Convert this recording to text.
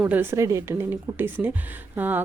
Noodles ready ആയിട്ടുണ്ട്. ഇനി കുട്ടീസിന്.